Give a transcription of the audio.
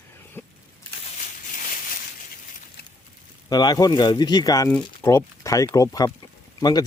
หลายๆคนก็วิธีการกลบไถกลบครับ มันก็